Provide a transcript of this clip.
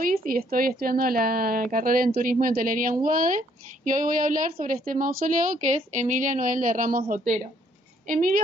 Y estoy estudiando la carrera en Turismo y Hotelería en UADE y hoy voy a hablar sobre este mausoleo que es Emilia Noel de Ramos Otero. Emilio